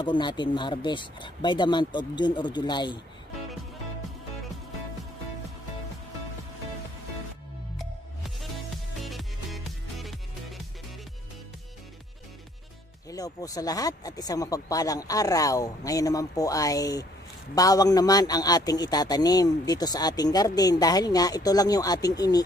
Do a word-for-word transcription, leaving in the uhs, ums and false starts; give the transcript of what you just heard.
Bago natin ma-harvest by the month of June or July. Hello po sa lahat at isang mapagpalang araw. Ngayon naman po ay bawang naman ang ating itatanim dito sa ating garden dahil nga ito lang yung ating ini.